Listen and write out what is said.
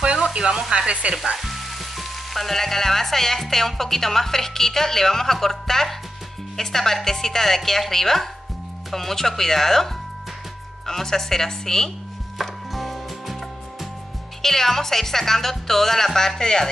Fuego y vamos a reservar. Cuando la calabaza ya esté un poquito más fresquita, le vamos a cortar esta partecita de aquí arriba con mucho cuidado. Vamos a hacer así. Y le vamos a ir sacando toda la parte de adentro.